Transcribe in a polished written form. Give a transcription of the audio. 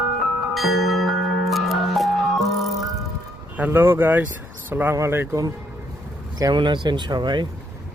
Hello guys, আসসালামু আলাইকুম। কেমন আছেন সবাই?